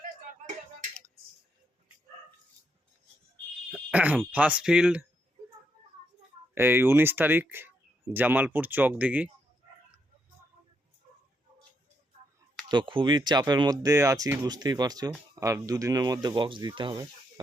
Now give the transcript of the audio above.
First field এই 19 তারিখ জামালপুর চকদিঘি। তো খুবই চাপের মধ্যে আছি, বুঝতেই পারছো। আর দুদিনের মধ্যে বক্স দিতে হবে।